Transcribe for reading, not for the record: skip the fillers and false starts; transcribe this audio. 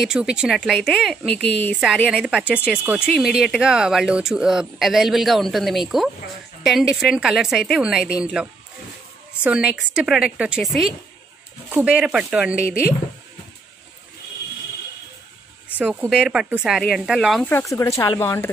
మీరు చూపించినట్లయితే మీకు ఈ శారీ అనేది పర్చేస్ చేసుకోవచ్చు. ఇమీడియట్గా వాళ్ళు అవైలబుల్గా ఉంటుంది మీకు. 10 డిఫరెంట్ కలర్స్ అయితే ఉన్నాయి దీంట్లో. So next product వచ్చేసి కుబేర పట్టు అండి ఇది. సో కుబేర పట్టు శారీ అంట. లాంగ్ ఫ్రాక్స్ కూడా చాలా బాగుంటుంది.